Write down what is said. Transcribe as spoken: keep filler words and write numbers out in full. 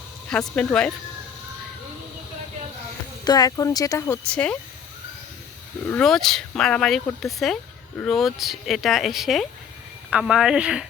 Husband wife. তো এখন যেটা হচ্ছে, রোজ মারামারি করতেছে, রোজ এটা এসে আমার।